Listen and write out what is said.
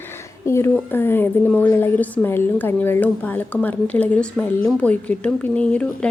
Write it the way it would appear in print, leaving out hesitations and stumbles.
ഈ ഒരു ഇതിന്റെ മുകളിലുള്ള ഈ ഒരു സ്മെല്ലും കഞ്ഞിവെള്ളവും പാലൊക്കെ മറിഞ്ഞിട്ടുള്ള ഈ ഒരു സ്മെല്ലും പോയി കിട്ടും. പിന്നെ ഈ ഒരു